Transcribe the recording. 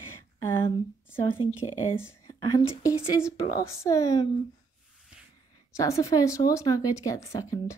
So I think it is. And it is Blossom. So that's the first horse. Now I'm going to get the second.